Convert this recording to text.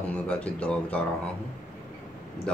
Homeopathic दवा बता रहा हूँ।